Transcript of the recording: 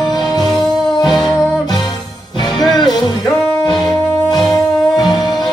New York!